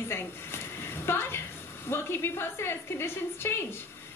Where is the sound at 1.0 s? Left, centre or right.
Left.